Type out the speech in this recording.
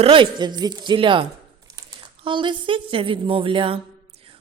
Забирайся звідсіля. А лисиця відмовля.